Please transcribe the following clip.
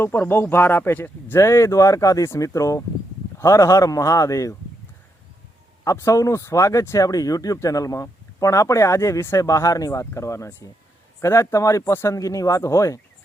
ઉપર બહુ ભાર આપે છે. જય દ્વારકાધીશ મિત્રો, હર હર મહાદેવ. આપ સૌનું સ્વાગત છે આપણી યુટ્યુબ ચેનલમાં. પણ આપણે આજે વિષય બહારની વાત કરવાના છીએ. કદાચ તમારી પસંદગીની વાત હોય.